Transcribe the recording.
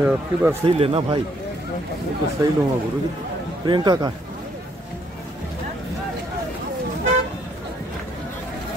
आपकी बार सही लेना भाई, वो तो सही लूँगा गुरु जी। प्रियंका कहाँ है?